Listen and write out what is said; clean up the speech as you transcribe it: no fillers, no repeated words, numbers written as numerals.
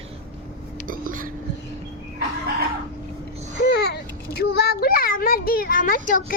ধোঁয়াগুলো আমার চোখে।